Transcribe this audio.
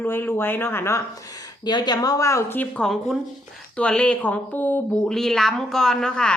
รวยๆ เนาะค่ะเนาะ เดี๋ยวจะมาเว้าคลิปของคุณ ตัวเลขของปู่บุรีรัมย์ก่อนเนาะค่ะ